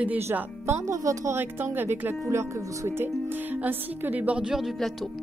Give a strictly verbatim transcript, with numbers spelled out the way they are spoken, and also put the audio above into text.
Déjà peindre votre rectangle avec la couleur que vous souhaitez, ainsi que les bordures du plateau.